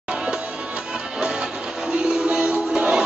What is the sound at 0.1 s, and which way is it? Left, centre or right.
Music, centre.